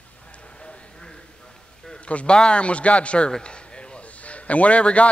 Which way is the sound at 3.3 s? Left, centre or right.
Left.